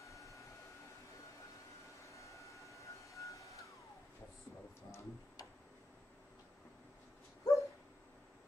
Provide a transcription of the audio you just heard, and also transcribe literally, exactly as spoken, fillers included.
That's so fun.